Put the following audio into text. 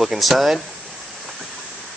Look inside.